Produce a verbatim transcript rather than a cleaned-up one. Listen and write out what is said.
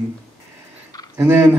And then.